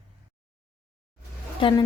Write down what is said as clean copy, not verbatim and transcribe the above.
त्यानंतर.